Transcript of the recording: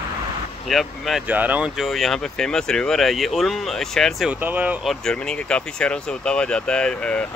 जब मैं जा रहा हूँ, जो यहाँ पे फेमस रिवर है, ये उल्म शहर से होता हुआ और जर्मनी के काफ़ी शहरों से होता हुआ जाता है।